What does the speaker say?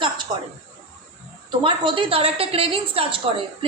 কাজ করে তোমার প্রতি, তার একটা ক্রেভিংস কাজ করে।